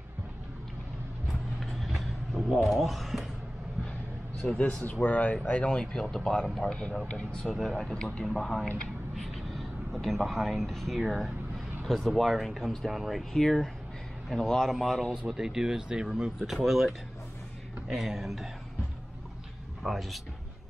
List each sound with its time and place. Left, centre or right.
1.2 s vehicle: centre
4.4 s speech: centre
7.5 s speech: centre
19.8 s speech: centre